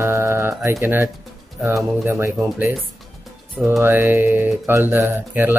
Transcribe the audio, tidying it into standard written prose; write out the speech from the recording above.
I cannot move my home place. So I called the Kerala.